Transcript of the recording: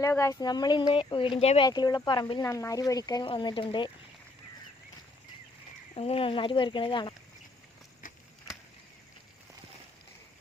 Hello guys, നമ്മളിന്ന് വീടിന്റെ ബാക്കിലുള്ള പറമ്പിൽ നന്നാരി പറിക്കാൻ വന്നിട്ടുണ്ട്. നമുക്ക് നന്നാരി പറിക്കണത് കാണാം.